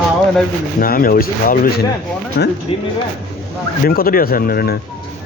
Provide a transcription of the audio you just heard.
না, আমি ওই ভালো বেশি না। হ্যাঁ, ডিম কতটি আছে আপনার এনে?